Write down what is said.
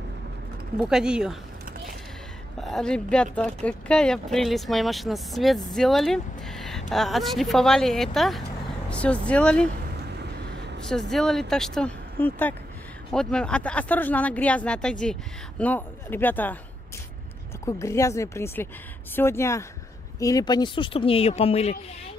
Бокадильо. Ребята, какая прелесть моя машина. Свет сделали, отшлифовали это, все сделали. Все сделали, так что, ну так. Вот мы, осторожно, она грязная, отойди. Но, ребята, такую грязную принесли. Сегодня или понесу, чтобы мне ее помыли.